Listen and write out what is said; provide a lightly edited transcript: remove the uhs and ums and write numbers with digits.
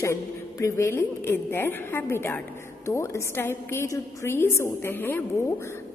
Prevailing in their habitat. तो इस type के जो ट्रीज होते हैं वो